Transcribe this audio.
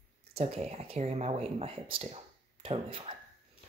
It's okay, I carry my weight in my hips too. Totally fine.